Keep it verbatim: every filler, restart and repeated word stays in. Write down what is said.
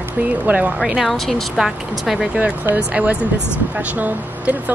What I want right now. Changed back into my regular clothes. I was in business professional, didn't film.